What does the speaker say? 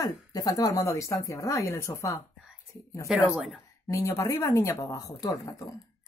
Le faltaba el mando a distancia, ¿verdad? Ahí en el sofá. Sí, pero bueno. Niño para arriba, niña para abajo, todo el rato.